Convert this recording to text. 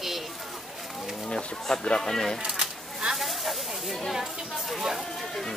Ini harus cepat gerakannya ya.